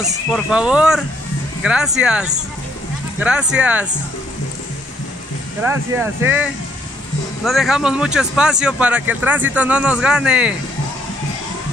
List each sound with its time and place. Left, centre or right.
0.3 s speech: centre
5.6 s speech: centre